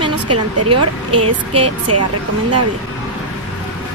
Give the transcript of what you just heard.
Menos que el anterior es que sea recomendable.